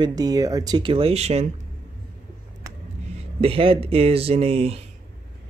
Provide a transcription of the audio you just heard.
With the articulation, the head is in a